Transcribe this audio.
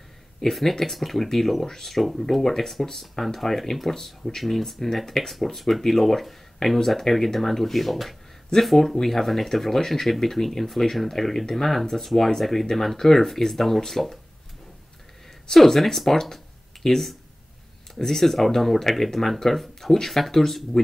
If net export will be lower, so lower exports and higher imports, which means net exports will be lower, I know that aggregate demand will be lower. Therefore, we have a negative relationship between inflation and aggregate demand. That's why the aggregate demand curve is downward slope. So the next part is, this is our downward aggregate demand curve. Which factors will